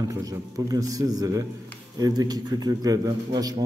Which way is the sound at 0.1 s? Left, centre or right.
Centre.